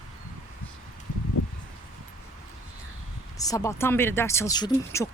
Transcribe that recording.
Sabahtan beri ders çalışıyordum. Çok